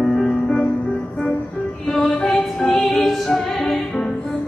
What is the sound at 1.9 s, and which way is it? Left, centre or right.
Music, left.